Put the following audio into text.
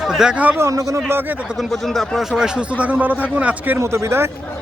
দেখা হবে অন্য কোনো ব্লগে, ততক্ষণ পর্যন্ত আপনারা সবাই সুস্থ থাকুন, ভালো থাকুন। আজকের মতো বিদায়।